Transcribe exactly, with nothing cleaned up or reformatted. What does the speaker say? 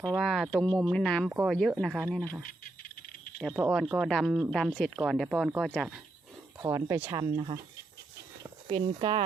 เพราะว่าตรงมุมนี่น้ำก็เยอะนะคะเนี่ยนะคะ เดี๋ยวป้าออนก็ดำดำเสร็จก่อนเดี๋ยวป้าออนก็จะ ถอนไปชำนะคะ เป็นก้า